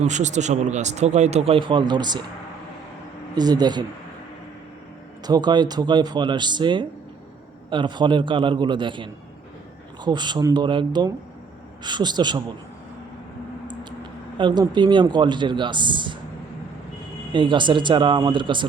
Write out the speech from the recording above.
সুস্থ সবল গাছ, থোকায় থোকায় ফল ধরছে। এই যে দেখেন, থোকায় থোকায় ফল আসছে। আর ফলের কালারগুলো দেখেন, খুব সুন্দর, একদম সুস্থ সবল, একদম প্রিমিয়াম কোয়ালিটির গাছ। এই গাছের চারা আমাদের কাছে।